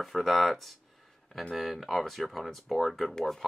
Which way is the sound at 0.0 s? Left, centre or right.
Centre.